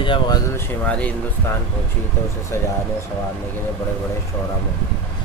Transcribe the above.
जब ग़ज़ल शिमाली हिंदुस्तान पहुँची तो उसे सजाने और संवारने के लिए बड़े बड़े शोरा मौजूद।